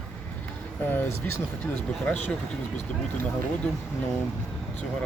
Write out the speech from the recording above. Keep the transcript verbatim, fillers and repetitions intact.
Е, Звісно, хотілося б кращого, хотілося б здобути нагороду, але цього разу.